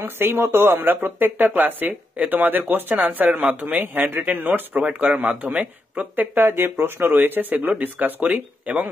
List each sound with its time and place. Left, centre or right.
0.0 s speech: right
5.2 s speech: right
6.1 s speech: right